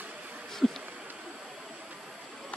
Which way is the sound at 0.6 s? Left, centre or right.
Centre.